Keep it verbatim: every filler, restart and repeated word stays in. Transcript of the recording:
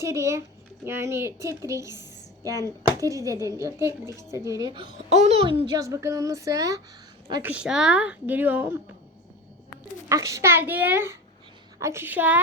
Atari, yani Tetris, yani Atari de deniliyor, Tetris de deniliyor. Onu oynayacağız, bakalım nasıl. Arkadaşlar, geliyorum. Arkadaşlar geldi. Arkadaşlar.